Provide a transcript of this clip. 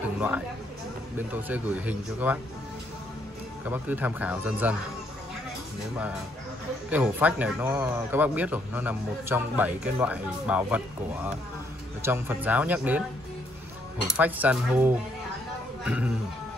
Từng loại bên tôi sẽ gửi hình cho các bác, các bác cứ tham khảo dần dần. Nếu mà cái hổ phách này nó, các bác biết rồi, nó là một trong 7 cái loại bảo vật của trong Phật giáo nhắc đến. Hổ phách, san hô.